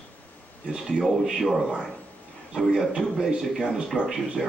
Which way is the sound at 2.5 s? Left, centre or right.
Centre.